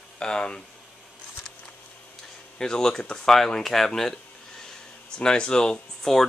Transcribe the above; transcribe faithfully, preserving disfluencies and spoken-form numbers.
Um, here's a look at the filing cabinet. It's a nice little four.